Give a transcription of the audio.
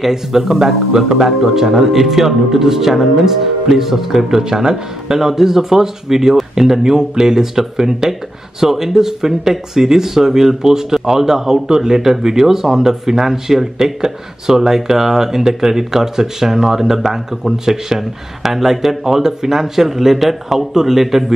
Guys, welcome back to our channel. If you are new to this channel means please subscribe to our channel. Well, now this is the first video in the new playlist of FinTech. So in this FinTech series, so we'll post all the how to related videos on the financial tech. So like in the credit card section or in the bank account section, and like that, all the financial related how to related